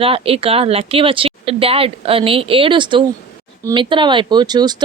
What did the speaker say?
ఇక లక్కీ వచ్చి డాడ్ అని ఏడుస్తూ మిత్ర వైపు చూస్తూ.